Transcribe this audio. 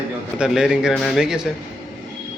અત્યારે લેયરિંગ કરીને મેં છે.